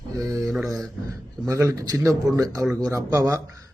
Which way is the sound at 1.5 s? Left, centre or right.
Right.